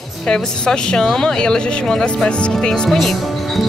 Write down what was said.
Que aí você só chama e ela já te manda as peças que tem disponível.